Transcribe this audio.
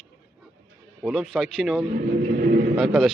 Oğlum sakin ol. Arkadaşlar.